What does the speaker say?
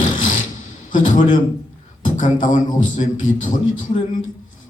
그 토렴 북한 땅은 없어요. B22라는 게.